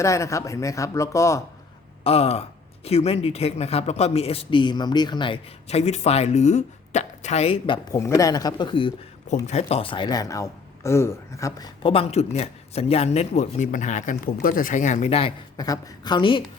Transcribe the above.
ได้นะครับ เห็นไหมครับ แล้วก็Human Detect นะครับ แล้วก็มี SD Memory ข้างในใช้ Wi-Fi หรือจะใช้แบบผมก็ได้นะครับ ก็คือผมใช้ต่อสายแลนเอา เออ นะครับ เพราะบางจุดเนี่ยสัญญาณ network มีปัญหากันผมก็จะใช้งานไม่ได้นะครับ คราวนี้